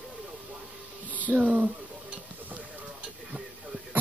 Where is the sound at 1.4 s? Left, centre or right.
Right.